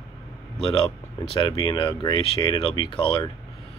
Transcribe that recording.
Lit up. Instead of being a gray shade, it'll be colored.